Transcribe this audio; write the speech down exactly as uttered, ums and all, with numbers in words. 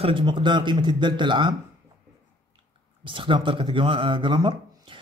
مقدار قيمة الدلتا العام باستخدام طريقة جرامر.